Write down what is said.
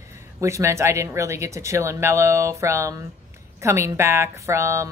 which meant I didn't really get to chill and mellow from coming back from